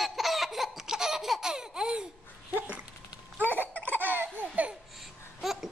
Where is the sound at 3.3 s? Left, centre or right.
Right.